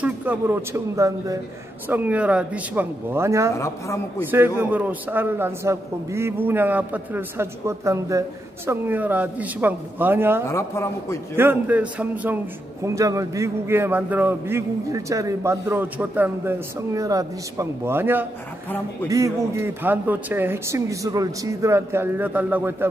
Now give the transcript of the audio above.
술값으로 채운다는데 썩녀라 니시방 뭐하냐? 나라 팔아먹고 있죠. 세금으로 쌀을 안 사고 미분양 아파트를 사주었다는데 썩녀라 니시방 뭐하냐? 나라 팔아먹고 있죠. 현대 삼성 공장을 미국에 만들어 미국 일자리 만들어 주었다는데 썩녀라 니시방 뭐하냐? 나라 팔아먹고 있죠. 미국이 반도체 핵심 기술을 지들한테 알려달라고 했다.